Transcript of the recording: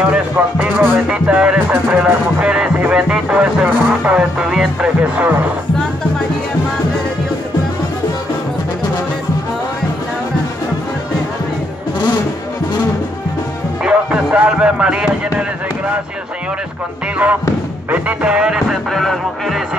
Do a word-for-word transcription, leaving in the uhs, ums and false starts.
Es contigo, bendita eres entre las mujeres y bendito es el fruto de tu vientre, Jesús. Santa María, Madre de Dios, ruega por nosotros los pecadores, ahora y en la hora de nuestra muerte. Amén. Dios te salve María, llena eres de gracia, el Señor es contigo, bendita eres entre las mujeres y